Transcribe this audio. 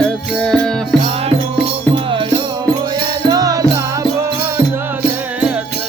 છે. નાણું મળ્યું એનો લાભ.